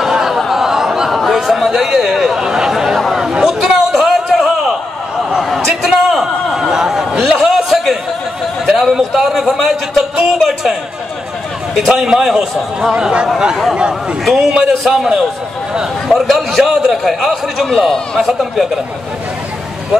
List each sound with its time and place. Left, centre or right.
0.0 s a sound: centre
1.1 s chatter: centre
3.2 s a sound: centre
11.8 s a man's voice: centre
12.9 s speech: centre
14.2 s a man's voice: centre